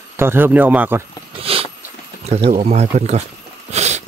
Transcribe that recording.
ຕໍ່ເທີບນີ້ອອກມາກ່ອນ ຕໍ່ເທີບອອກມາໃຫ້ເພິ່ນກ່ອນ.